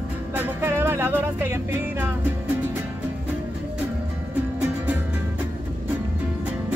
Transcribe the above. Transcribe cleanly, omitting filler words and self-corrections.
Las mujeres bailadoras que hay en Pina.